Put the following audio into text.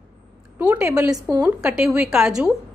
2 tablespoon कटे हुए काजू।